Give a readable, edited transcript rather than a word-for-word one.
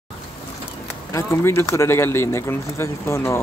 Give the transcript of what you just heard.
Ecco un video sulle galline che non si sa se sono.